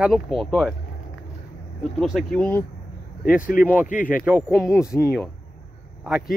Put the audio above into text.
No ponto, olha. Eu trouxe aqui esse limão aqui, gente, é o comunzinho, ó. Aqui.